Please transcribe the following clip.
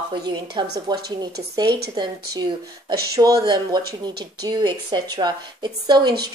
For you in terms of what you need to say to them to assure them what you need to do, etc. It's so